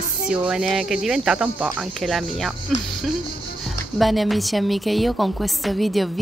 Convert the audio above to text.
Passione che è diventata un po' anche la mia. Bene amici e amiche, io con questo video vi